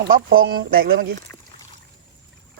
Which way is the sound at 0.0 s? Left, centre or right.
Right.